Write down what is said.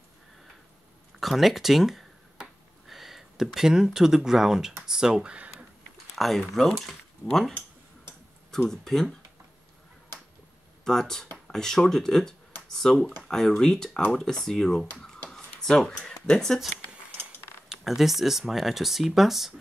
Connecting the pin to the ground. So I wrote 1 to the pin, but I shorted it, so I read out a 0. So that's it. This is my I2C bus.